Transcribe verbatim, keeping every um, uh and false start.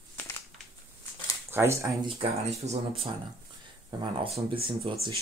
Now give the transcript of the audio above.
Reicht eigentlich gar nicht für so eine Pfanne, wenn man auch so ein bisschen würzig.